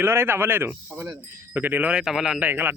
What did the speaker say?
Delivery అయితే అవ్వలేదు. అవ్వలేదు. ఓకే, డెలివరీ అయితే అవ్వాలంటే ఇంకా.